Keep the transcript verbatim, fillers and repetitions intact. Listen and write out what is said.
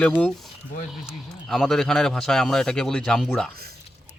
লেবু, আমাদের এখানের ভাষায় আমরা এটাকে বলি জাম্বুরা।